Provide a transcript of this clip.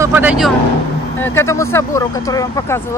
Мы подойдем к этому собору, который я вам показывала.